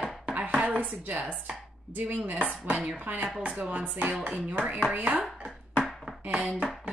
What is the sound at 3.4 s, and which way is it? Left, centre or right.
Speech, right.